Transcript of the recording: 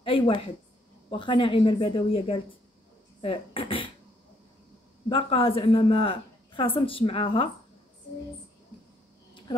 اي واحد. واخا نعيمه البدوية قالت باقا زعما ما خاصمتش معاها.